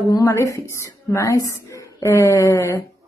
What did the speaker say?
Algum malefício. Mas.